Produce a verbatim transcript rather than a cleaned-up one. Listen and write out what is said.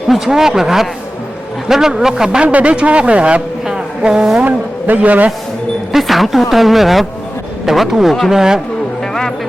มีโชคเหรอครับ แล้วเราเรากลับบ้านไปได้โชคเลยเหรอครับ ค่ะ โอ้มันได้เยอะไหมได้สามตัวตรงเลยครับ แต่ว่าถูกใช่ไหมฮะ ถูกแต่ว่าเป็น